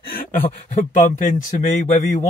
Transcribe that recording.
Bump into me, whether you want.